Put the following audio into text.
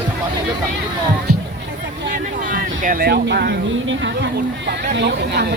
สแกนแล้ว ซึ่งในขณะนี้นะคะท่านนายกองค์การ